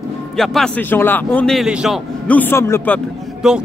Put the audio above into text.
Il n'y a pas ces gens-là, on est les gens, nous sommes le peuple. Donc